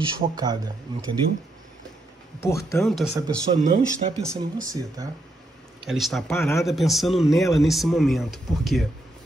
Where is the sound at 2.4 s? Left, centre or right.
Centre.